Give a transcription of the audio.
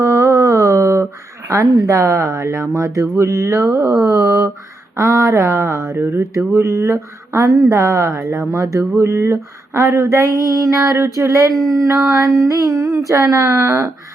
అందాల మధువుల్లో, ఆరారు ఋతువుల్లో అందాల మధువుల్లో అరుదైన రుచులెన్నో అందించనా.